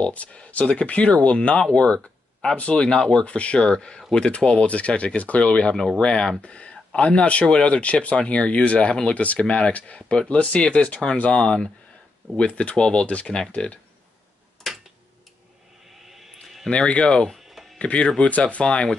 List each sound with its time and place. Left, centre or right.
0.0 s speech: left
2.8 s speech: left
3.3 s speech: left
5.8 s speech: centre
14.7 s a sound: centre
16.1 s a sound: centre
16.7 s speech: left
17.3 s a sound: centre
17.7 s speech: left